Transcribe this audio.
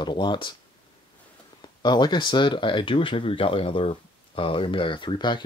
A lot. Like I said, I do wish maybe we got like another, maybe like a 3-pack.